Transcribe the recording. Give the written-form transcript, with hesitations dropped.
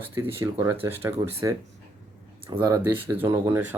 অস্থিতিশীল করার চেষ্টা করছে, যারা দেশের জনগণের।